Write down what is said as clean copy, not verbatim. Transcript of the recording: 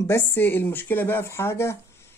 بس المشكلة بقى في حاجة.